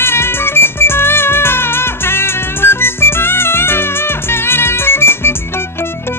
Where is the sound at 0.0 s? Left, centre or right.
Left.